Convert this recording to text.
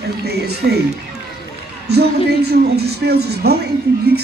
En PSV. Zometeen zullen onze speelsters ballen in het publiek.